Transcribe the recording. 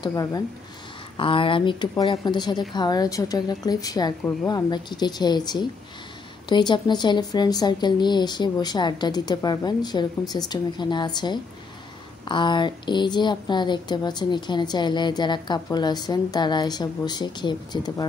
পারবেন। আর আমি একটু পরে আপনাদের সাথে খাওয়ার ছোট একটা ক্লিপ শেয়ার করব, আমরা কী কী খেয়েছি। তো এই যে আপনার চাইলে ফ্রেন্ড সার্কেল নিয়ে এসে বসে আড্ডা দিতে পারবেন, সেরকম সিস্টেম এখানে আছে। আর এই যে আপনারা দেখতে পাচ্ছেন, এখানে চাইলে যারা কাপল আছেন তারা এসে বসে খেয়ে যেতে পারবেন।